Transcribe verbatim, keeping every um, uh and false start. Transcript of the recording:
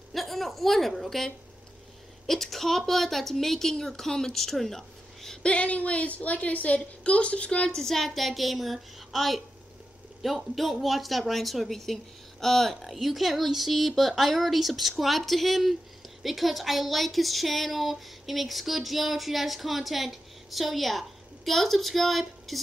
No, no, whatever, okay? It's COPPA that's making your comments turned off. But anyways, like I said, go subscribe to Zach That Gamer. I don't don't watch that Ryan Sorbie thing. Uh, you can't really see, but I already subscribed to him because I like his channel. He makes good Geometry Dash content. So yeah, go subscribe to